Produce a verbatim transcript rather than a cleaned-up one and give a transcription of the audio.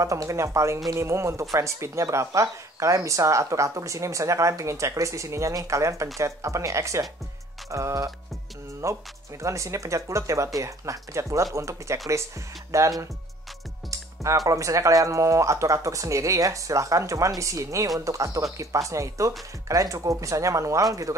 Atau mungkin yang paling minimum untuk fan speednya berapa, kalian bisa atur-atur di sini. Misalnya kalian pengen checklist di sininya nih, kalian pencet apa nih, X ya, uh, nope, itu kan di sini pencet bulat ya berarti ya. Nah, pencet bulat untuk di checklist. Dan uh, kalau misalnya kalian mau atur-atur sendiri ya silahkan. Cuman di sini untuk atur kipasnya itu kalian cukup misalnya manual gitu.